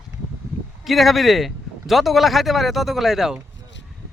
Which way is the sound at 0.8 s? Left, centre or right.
Centre.